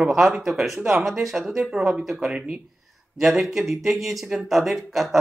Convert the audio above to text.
প্রভাবিত করে, শুধু আমাদের সাধুদের প্রভাবিত করেনি, যাদেরকে দিতে গিয়েছিলেন তাদের।